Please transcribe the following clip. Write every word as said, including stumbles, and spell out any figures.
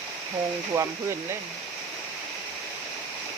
หงท่วมพื้นเลย